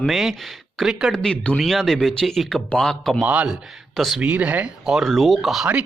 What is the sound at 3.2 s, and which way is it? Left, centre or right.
Speech, right.